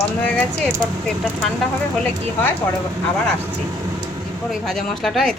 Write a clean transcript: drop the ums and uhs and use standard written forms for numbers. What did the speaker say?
বন্ধ হয়ে গেছে। এরপর তেলটা ঠান্ডা হবে, হলে কি হয় পরে আবার আসছি। এরপর ওই ভাজা মশলাটা এতে।